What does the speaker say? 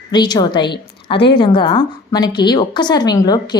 Reach అవుతాయి. అదేవిధంగా మనకి ఒక్క సర్వింగ్లో.